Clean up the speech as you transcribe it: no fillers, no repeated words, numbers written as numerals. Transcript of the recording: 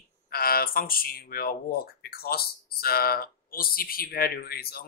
function will work because the OCP value is